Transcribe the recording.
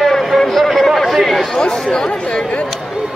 From Central Bucks East. Oh, she's going up there. Good.